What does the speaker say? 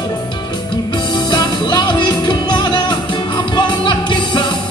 Gunung tak lari kemana, apa nak kita?